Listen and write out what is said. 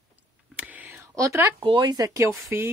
Outra coisa que eu fiz.